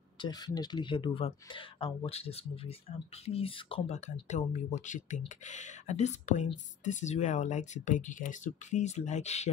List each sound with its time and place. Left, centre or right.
0.2 s speech: centre